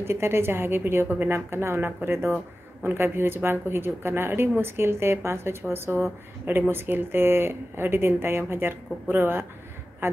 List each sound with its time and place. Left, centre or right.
0.0 s speech: right